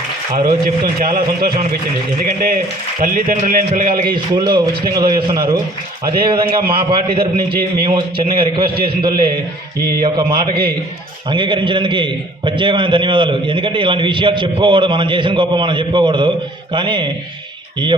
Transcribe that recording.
ఆ రోజు చెప్తాం చాలా సంతోషం అనిపించింది. ఎందుకంటే తల్లిదండ్రులు లేని పిల్లగాళ్ళకి ఈ స్కూల్లో ఉచితంగా చదివిస్తున్నారు. అదేవిధంగా మా పార్టీ తరపు నుంచి మేము చిన్నగా రిక్వెస్ట్ చేసిన తొల్లే ఈ యొక్క మాటకి అంగీకరించినందుకు ప్రత్యేకమైన ధన్యవాదాలు. ఎందుకంటే ఇలాంటి విషయాలు చెప్పుకోకూడదు, మనం చేసిన గొప్ప మనం చెప్పుకోకూడదు. కానీ ఈ